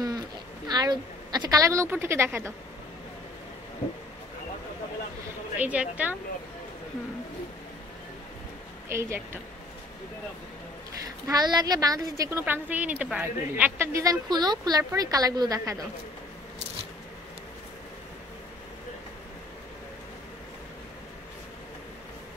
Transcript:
আর আচ্ছা, কালারগুলো উপর থেকে দেখা দাও। এই যে একটা, এই যে একটা। ভালো লাগলে বাংলাদেশের যে কোনো প্রান্ত থেকেই নিতে পারেন। একটা ডিজাইন খুলো, খোলার পরে কালারগুলো দেখা দাও।